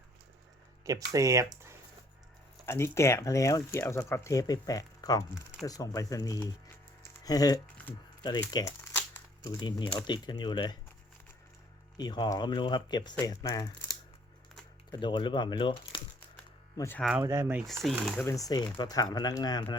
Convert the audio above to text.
เก็บเศษ อันนี้แกะมาแล้วเกี่เอาสกอตเทปไปแปะกล่องจะส่งไปรษณีย์ ก็เลยแกะ ดูดิเหนียวติดกันอยู่เลย กี่ห่อก็ไม่รู้ครับ เก็บเศษมา จะโดนหรือเปล่าไม่รู้ เมื่อเช้าได้มาอีกสี่ก็เป็นเศษก็ถามพนักงานพนัก